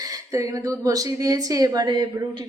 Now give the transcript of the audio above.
তো এখানে দুধ বসিয়ে দিয়েছি, এবারে রুটি।